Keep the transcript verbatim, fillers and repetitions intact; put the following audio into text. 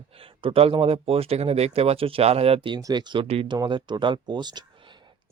Total তোমাদের post এখানে দেখতে পাচ্ছ চার হাজার তিনশো একষট্টি তোমাদের টোটাল পোস্ট।